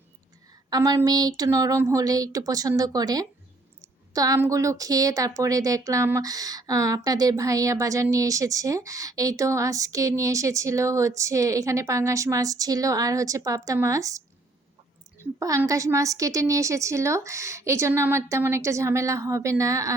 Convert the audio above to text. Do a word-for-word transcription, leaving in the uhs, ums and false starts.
আমার মেয়ে একটু নরম হলে একটু পছন্দ করে। তো আমগুলো খেয়ে তারপরে দেখলাম আপনাদের ভাইয়া বাজার নিয়ে এসেছে। এই তো আজকে নিয়ে এসেছিল হচ্ছে এখানে পাঙ্গাস মাছ ছিল আর হচ্ছে পাবদা মাছ। পাঙ্গাস মাছ কেটে নিয়ে এসেছিল, এই জন্য আমার তেমন একটা ঝামেলা হবে না।